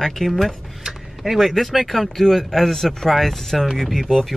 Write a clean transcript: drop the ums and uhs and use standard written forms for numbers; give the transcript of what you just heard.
I came with. Anyway, this might come to as a surprise to some of you people if you